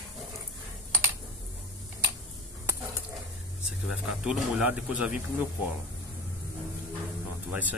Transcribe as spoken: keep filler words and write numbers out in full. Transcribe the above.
Isso aqui vai ficar todo molhado, depois vai vir pro meu colo. Pronto, vai sair.